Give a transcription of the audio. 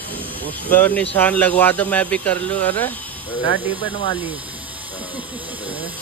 उस पर निशान लगवा दो, मैं भी कर लूँ। अरे दाढ़ी बनवा ली।